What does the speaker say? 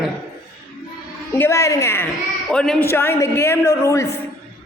இங்கே பாருங்க, ஒரு நிமிஷம். இந்த கேமில் ரூல்ஸ்.